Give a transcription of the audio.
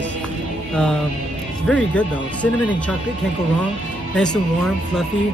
It's very good though. Cinnamon and chocolate can't go wrong. Nice and warm, fluffy.